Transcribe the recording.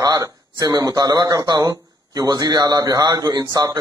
बिहार से मैं मुतालबा करता हूं कि वजीर आला बिहार जो इंसाफ के।